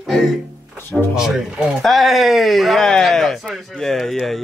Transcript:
A J. Oh. Hey, yeah. Sorry. Yeah.